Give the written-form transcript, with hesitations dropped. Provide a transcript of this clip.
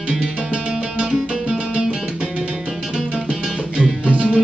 حبي.